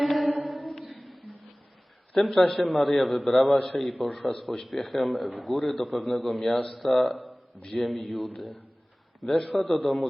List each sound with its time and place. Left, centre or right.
0.0 s music: centre
0.4 s a sound: centre
2.1 s a man's voice: centre
9.2 s a man's voice: centre